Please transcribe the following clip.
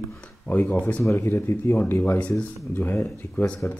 और एक ऑफिस में रखी रहती थी और डिवाइसेस जो है रिक्वेस्ट करते।